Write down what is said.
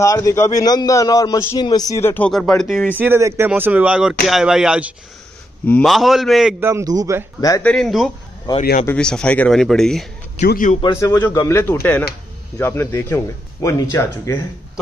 हार्दिक अभिनंदन। और मशीन में सीधे ठोकर पड़ती हुई, सीधे देखते हैं मौसम विभाग और क्या है भाई आज माहौल में एकदम धूप है, बेहतरीन धूप। और यहाँ पे भी सफाई करवानी पड़ेगी क्योंकि ऊपर से वो जो गमले टूटे हैं ना, जो आपने देखे होंगे, वो नीचे आ चुके हैं।